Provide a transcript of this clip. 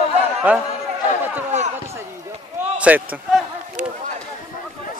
Eh? 7.